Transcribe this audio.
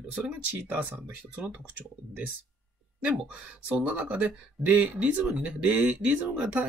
それがチーターさんの一つの特徴です。でも、そんな中で、リズムにね、リズムが